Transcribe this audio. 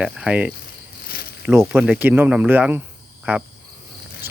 ให้ลูกเพิ่นได้กินนมน้ำเหลืองครับ